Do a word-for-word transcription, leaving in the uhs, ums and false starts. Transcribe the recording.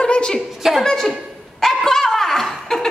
Sorvete! É sorvete! É cola!